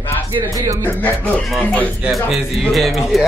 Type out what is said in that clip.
Get a video. Motherfuckers got busy, you hear me?